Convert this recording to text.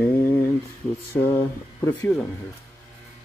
And let's put a fuse on here.